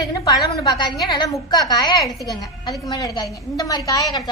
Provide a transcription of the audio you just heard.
இதுக்குன்னு பழம்னு பார்க்காதீங்க, நல்லா முக்கா காயாக எடுத்துக்கோங்க, அதுக்கு மேலே எடுக்காதீங்க. இந்த மாதிரி காயாக கிடச்சா.